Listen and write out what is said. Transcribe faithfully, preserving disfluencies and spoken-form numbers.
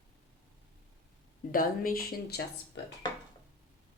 Dalmatian jasper.